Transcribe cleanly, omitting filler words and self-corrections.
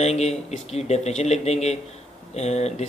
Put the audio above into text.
आएंगे, इसकी डेफिनेशन लिख देंगे। दिस।